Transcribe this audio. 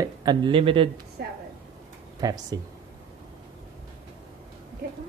Unlimited Salad. Pepsi. Okay, come.